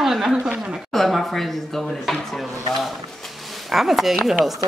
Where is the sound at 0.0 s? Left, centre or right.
Centre.